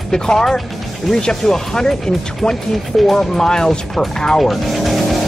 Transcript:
The car reached up to 124 miles per hour.